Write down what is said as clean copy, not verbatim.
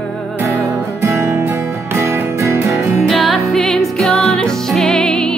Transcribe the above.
Nothing's gonna change.